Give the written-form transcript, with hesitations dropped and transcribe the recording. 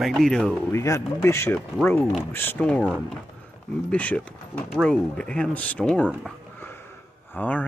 Magneto, we got Bishop, Rogue, Storm, Bishop, Rogue, and Storm. All